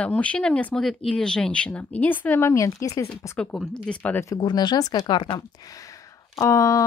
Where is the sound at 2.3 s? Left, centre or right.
Left.